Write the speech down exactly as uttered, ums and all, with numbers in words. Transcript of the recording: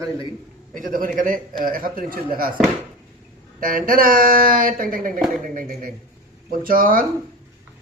লাগি। এই যে দেখুন, এখানে একাত্তর ইঞ্চি লেখা আছে। ট্যান ট্যান ট্যাং ট্যাং ট্যাং ট্যাং ট্যাং ট্যাং ট্যাং ট্যাং। পঞ্চন।